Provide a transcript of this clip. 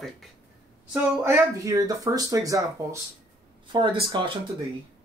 So I have here the first two examples for our discussion today.